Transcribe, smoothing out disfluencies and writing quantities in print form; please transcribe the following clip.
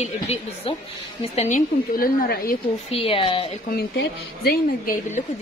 الابريق بالظبط. مستنيينكم تقولوا لنا رأيكم في الكومنتات زي ما جايبين لكم.